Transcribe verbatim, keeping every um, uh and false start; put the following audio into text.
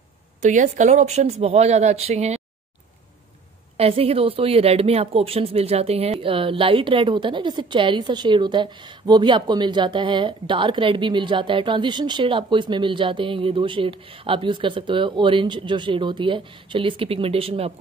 तो yes, colour options बहुत ज़्यादा अच्छे हैं। ऐसे ही दोस्तों ये रेड में आपको ऑप्शंस मिल जाते हैं। लाइट रेड होता है ना, जैसे चेरी सा शेड होता है, वो भी आपको मिल जाता है। डार्क रेड भी मिल जाता है। ट्रांजिशन शेड आपको इसमें मिल जाते हैं। ये दो शेड आप यूज कर सकते हो। ऑरेंज जो शेड होती है, चलिए इसकी पिगमेंटेशन मैं आपको।